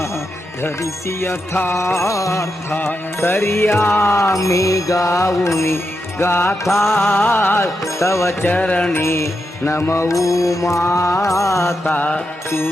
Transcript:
धरिसी यथार्था. तरी आम्ही गाऊनी गाथा तव चरणी नमऊ माता.